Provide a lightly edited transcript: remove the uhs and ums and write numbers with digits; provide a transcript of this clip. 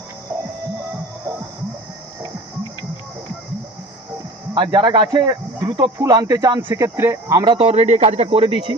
আর যারা গাছে দ্রুত ফুল আনতে চান সেক্ষেত্রে আমরা তো অলরেডি এই কাজটা করে দিয়েছি।